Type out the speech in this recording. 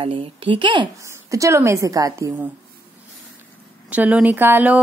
ठीक है, तो चलो मैं सिखाती हूँ। चलो निकालो।